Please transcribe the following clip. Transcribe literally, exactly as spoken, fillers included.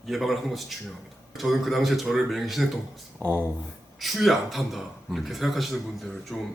예방을 하는 것이 중요합니다. 저는 그 당시에 저를 맹신했던 것 같습니다. 어. 추위 안 탄다 이렇게 생각하시는 분들 좀.